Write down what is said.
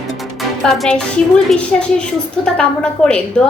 পাবনায় শিমুল বিশ্বাসের সুস্থতা কামনা করে দোয়া।